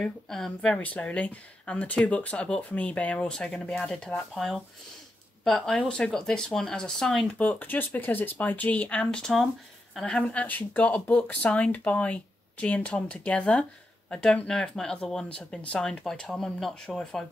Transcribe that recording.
Very slowly. And the two books that I bought from eBay are also going to be added to that pile. But I also got this one as a signed book just because it's by G and Tom, and I haven't actually got a book signed by G and Tom together. I don't know if my other ones have been signed by Tom. I'm not sure if I